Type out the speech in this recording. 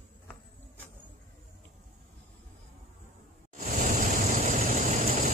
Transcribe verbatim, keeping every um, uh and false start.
(no speech)